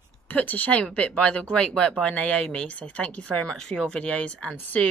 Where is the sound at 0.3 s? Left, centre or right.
Left.